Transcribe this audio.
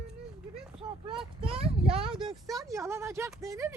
Gördüğünüz gibi toprakta yağ döksen yalanacak denir.